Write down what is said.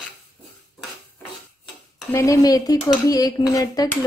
मैंने मेथी को भी 1 मिनट तक